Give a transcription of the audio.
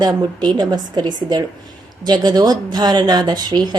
ಮುಟ್ಟಿ ನಮಸ್ಕರಿಸಿದಳು. ಜಗದೋದ್ಧಾರನಾದ ಶ್ರೀಹರಿ.